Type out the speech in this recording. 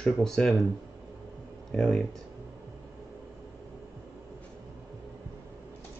777, Elliott.